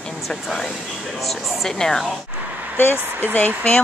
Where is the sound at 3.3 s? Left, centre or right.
Left.